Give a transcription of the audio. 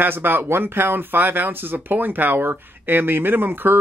Has about 1 pound 5 ounces of pulling power, and the minimum curve